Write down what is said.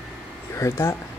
You heard that?